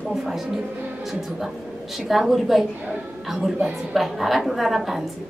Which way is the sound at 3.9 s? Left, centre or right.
Centre.